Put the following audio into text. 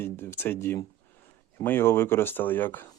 в цей дім. І ми його використали як